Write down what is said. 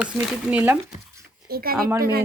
Cosmetic নিলাম। আমার মেয়ে।